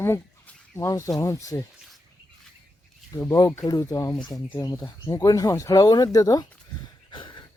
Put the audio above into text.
અમુક માણસો હસશે કે બહુ ખેડૂતો આમ હતા ને તેમ હતા. હું કોઈને ચડાવવો નથી દેતો.